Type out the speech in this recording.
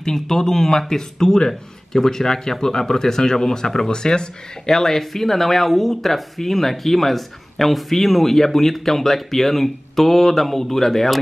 Tem toda uma textura que eu vou tirar aqui a proteção e já vou mostrar pra vocês. Ela é fina, não é a ultra fina aqui, mas é um fino e é bonito porque é um black piano em toda a moldura dela.